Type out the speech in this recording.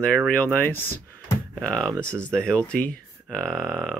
There real nice. This is the Hilti.